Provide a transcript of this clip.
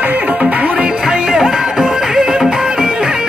पूरी खाइए।